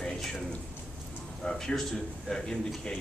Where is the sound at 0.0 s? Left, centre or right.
Centre.